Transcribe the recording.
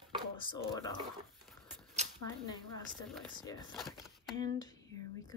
Boss Order. Lightning, Rusted, Lexia, and here we go.